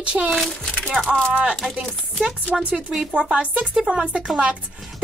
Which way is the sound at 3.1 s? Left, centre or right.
Right.